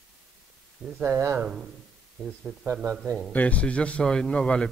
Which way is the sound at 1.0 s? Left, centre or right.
Right.